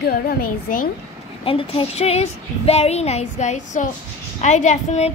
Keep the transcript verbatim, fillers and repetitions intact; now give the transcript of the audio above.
Good, amazing. And the texture is very nice, guys. So I definitely